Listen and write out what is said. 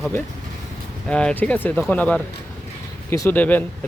হবে, ঠিক আছে, তখন আবার কিছু দেবেন।